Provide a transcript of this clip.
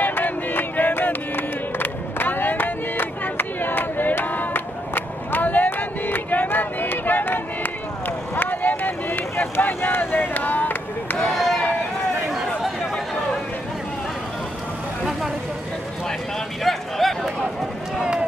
Hemendik, hemendik, alde hemendik Frantzia aldera. Alde hemendik, hemendik, hemendik, alde hemendik Espainia aldera.